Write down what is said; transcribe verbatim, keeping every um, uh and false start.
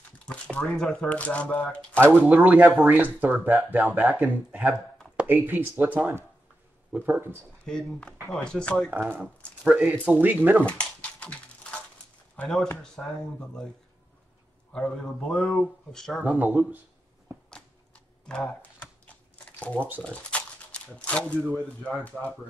Vereen's our third down back. I would literally have Vereen as the third back, down back and have A P split time with Perkins. Hayden. No, it's just like... Uh, it's a league minimum. I know what you're saying, but like, all right, we have a blue of Sherman. Nothing to lose. Dak. All upside. I've told you the way the Giants operate.